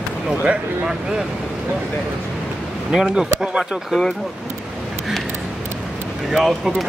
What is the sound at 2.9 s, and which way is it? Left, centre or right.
Speech, centre.